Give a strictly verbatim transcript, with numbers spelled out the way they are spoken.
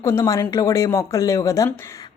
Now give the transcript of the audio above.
కొంత మన ఇంట్లో కూడా ఏ మొక్కలు లేవు కదా.